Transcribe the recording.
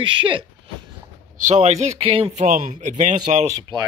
Shit. So I just came from Advance Auto Supply.